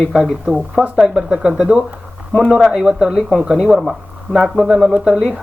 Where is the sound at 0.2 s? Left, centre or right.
Centre.